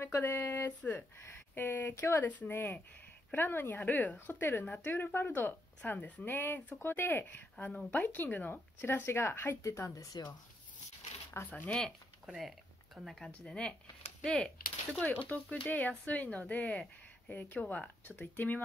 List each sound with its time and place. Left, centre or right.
0.2 s a woman's voice: left
9.6 s speech: left
11.5 s a woman's voice: left
12.4 s speech: centre
15.2 s a woman's voice: left